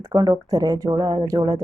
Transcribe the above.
ಎತ್ಕೊಂಡು ಹೋಗ್ತಾರೆ ಜೋಳದ.